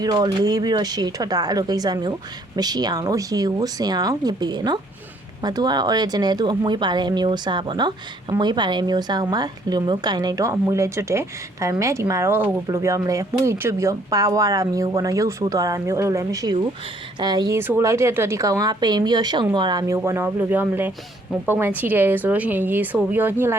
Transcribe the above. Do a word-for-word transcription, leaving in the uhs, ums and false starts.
တော့လေးပြီးတော့ရှည်ထွက်တာအဲ့လိုကိစ္စမျိုးမရှိအောင်လို့ရေကိုစင်အောင်ညှစ်ပေးရနော်။မသူကတော့ original သူအမွှေးပါတဲ့အမျိုးအစားပေါ့နော်။အမွှေးပါတဲ့အမျိုးအစားကိုမှဒီလိုမျိုးကင်လိုက်တော့အမွှေးလဲကျွတ်တယ်။ဒါပေမဲ့ဒီမှာတော့ဟိုဘယ်လိုပြောမလဲအမွှေးကျွတ်ပြီးတော့ပါသွားတာမျိုးပေါ့နော်။ရုပ်ဆိုးသွားတာမျိုးအဲ့လိုလည်းမရှိဘူး။အဲရေဆိုလိုက်တဲ့အတွက်ဒီကောင်ကပိန်ပြီးတော့ရှုံသွားတာမျိုးပေါ့နော်။ဘယ်လိုပြောမလဲဟိုပုံမှန်ချည်ထည်ဆိုလို့ရှိရင်ရေစိုပြီးတော့ညှစ်လိုက်။